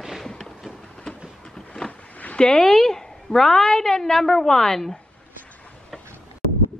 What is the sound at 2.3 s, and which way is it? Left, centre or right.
A woman's voice, centre.